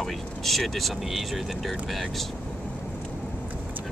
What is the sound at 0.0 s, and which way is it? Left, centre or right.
Speech, centre.